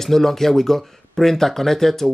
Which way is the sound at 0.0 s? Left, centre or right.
Centre.